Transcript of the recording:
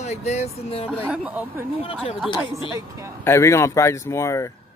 Like this, and then I'll be like, I'm opening my eyes. I can't. Hey, we gonna practice more.